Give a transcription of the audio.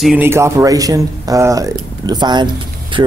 A unique operation, to find pure.